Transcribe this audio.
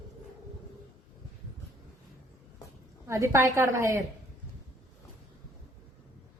आधी पाय काढ बाहेर.